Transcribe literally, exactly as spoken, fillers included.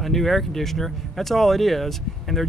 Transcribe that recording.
A new air conditioner. That's all it is, and they're